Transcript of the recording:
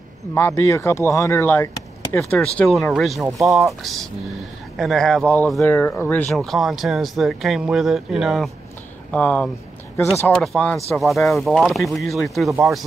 Might be a couple of hundred, like if they're still an original box and they have all of their original contents that came with it, you know, because it's hard to find stuff like that. But a lot of people usually threw the boxes